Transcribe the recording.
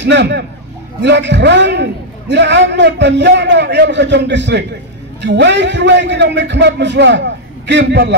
Snem ngi la thrang, ngi la angnud ban ïoh noh ïa la ka jong district. Kiwei kiwei ki nongmihkhmat mynshuwa kim pat lah.